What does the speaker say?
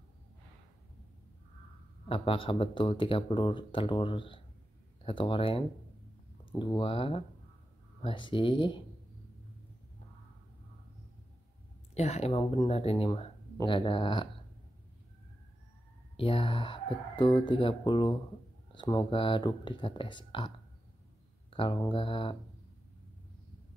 Apakah betul 30 telur satu oren? 2 masih. Ya emang benar ini mah, nggak ada. Ya betul 30. Semoga duplikat SA. Kalau enggak.